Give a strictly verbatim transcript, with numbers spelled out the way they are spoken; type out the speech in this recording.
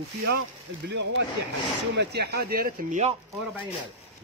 وفيها ال bleu roi تاعها. السومه تاعها دارت مية وأربعين الف.